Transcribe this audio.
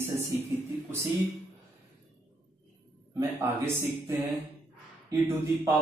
सीखी थी, उसी में आगे सीखते हैं। E to the power।